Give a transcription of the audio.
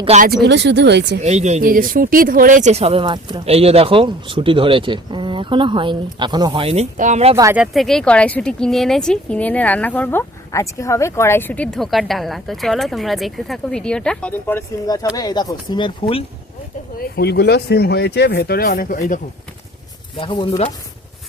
গাছগুলো শুধু হয়েছে। এই যে, এই যে শুঁটি ধরেছে সবে মাত্র। এই যে দেখো শুঁটি ধরেছে, এখনো হয়নি, এখনো হয়নি। তো আমরা বাজার থেকেই কড়াইশুঁটি কিনে এনেছি, কিনে এনে রান্না করব। আজকে হবে কড়াইশুঁটির ধোকার ডালনা। তো চলো তোমরা দেখতে থাকো ভিডিওটা। কদিন পরে সিম গাছ হবে। এই দেখো সিমের ফুল, ফুলগুলো সিম হয়েছে ভেতরে অনেক। এই দেখো, দেখো বন্ধুরা।